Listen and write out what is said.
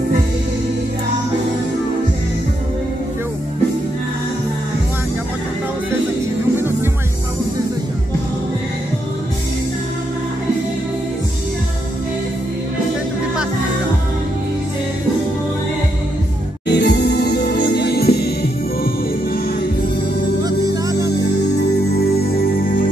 Eu já mostro pra vocês aqui, um minutinho aí pra vocês aí, ó. Centro de Partilha.